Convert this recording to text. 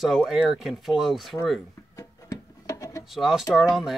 so air can flow through. So I'll start on that.